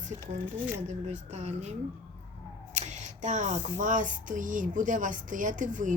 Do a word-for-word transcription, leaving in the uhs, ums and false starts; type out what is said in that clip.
Секунду, я дивлюсь далі. Так, вас стоїть, буде вас стояти вибір.